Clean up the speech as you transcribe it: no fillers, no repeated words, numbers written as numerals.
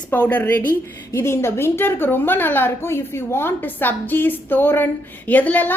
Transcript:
Powder ready. இது இந்த வின்டருக்கு ரொம்ப நல்லா இருக்கும். If you want sabjis, thoran எதுலெல்லாம்.